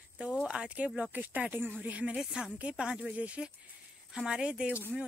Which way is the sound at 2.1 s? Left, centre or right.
Centre.